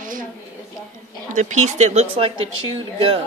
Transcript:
The piece that looks like the chewed gum.